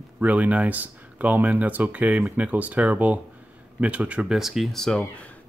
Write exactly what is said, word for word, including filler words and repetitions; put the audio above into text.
Really nice. Gallman, that's okay. McNichols, terrible. Mitchell Trubisky. So